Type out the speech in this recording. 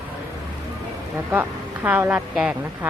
แล้วก็ข้าวราดแกงนะคะ